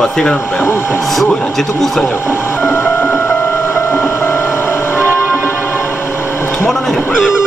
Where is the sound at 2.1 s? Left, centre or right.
Left.